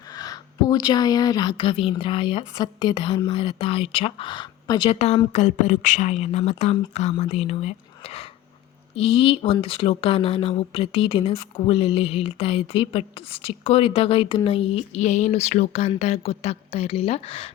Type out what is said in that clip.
ಪೂಜಾಯ ರಾಘವೇಂದ್ರಾಯ ಸತ್ಯಧರ್ಮ ರಥಾಯ ಚ ಭಜತಾಂ ಕಲ್ಪವೃಕ್ಷಾಯ ನಮತಾಂ ಕಾಮಧೇನುವೆ. ಈ ಒಂದು ಶ್ಲೋಕನ ನಾವು ಪ್ರತಿದಿನ ಸ್ಕೂಲಲ್ಲಿ ಹೇಳ್ತಾ ಇದ್ವಿ. ಬಟ್ ಚಿಕ್ಕವರಿದ್ದಾಗ ಇದನ್ನು ಏನು ಶ್ಲೋಕ ಅಂತ ಗೊತ್ತಾಗ್ತಾ ಇರಲಿಲ್ಲ.